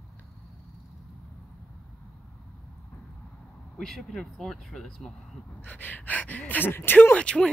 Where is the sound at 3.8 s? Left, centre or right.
Centre.